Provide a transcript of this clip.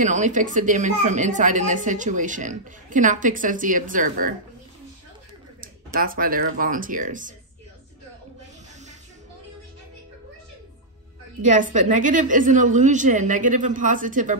Can only fix the damage from inside in this situation. Cannot fix as the observer. That's why there are volunteers. Yes, but negative is an illusion. Negative and positive are